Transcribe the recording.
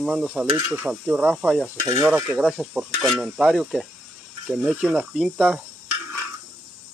Mando saluditos al tío Rafa y a su señora, que gracias por su comentario, que me eche unas pintas.